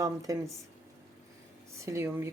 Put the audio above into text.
Temiz siliyorum.